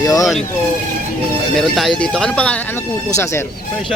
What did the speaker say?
Yun. Meron tayo dito. Ano pangalan? Ano pong pusa, sir?